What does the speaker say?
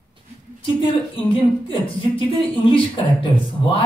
Chitir English characters. Why?